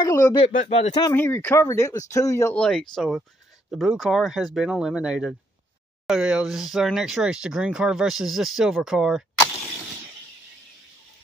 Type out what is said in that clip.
A little bit, but by the time he recovered, it was too late. So the blue car has been eliminated. Okay, this is our next race, the green car versus the silver car.